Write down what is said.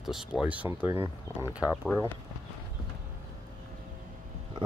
To splice something on caprail.